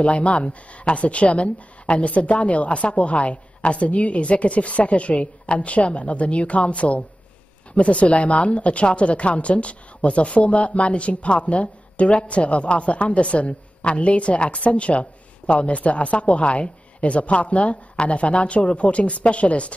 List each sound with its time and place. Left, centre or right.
0.0 s a woman's voice: left